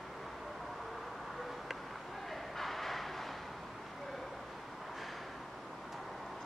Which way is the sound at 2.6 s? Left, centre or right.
Centre.